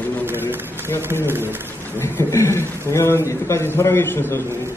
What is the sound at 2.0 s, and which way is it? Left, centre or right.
A man's voice, left.